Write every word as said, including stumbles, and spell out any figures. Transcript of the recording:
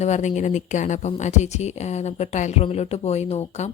പറഞ്ഞിങ്ങനെ നിൽക്കുകയാണ്. അപ്പം ആ ചേച്ചി നമുക്ക് ട്രയൽ റൂമിലോട്ട് പോയി നോക്കാം.